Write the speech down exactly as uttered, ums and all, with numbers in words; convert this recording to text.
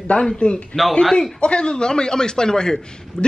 Donnie think. he No, I think. Okay, look, look, I'm gonna, I'm gonna explain it right here.